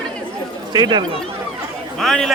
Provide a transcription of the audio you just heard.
ஸ்ட்ரைட்டாக இருக்கும். மாநில.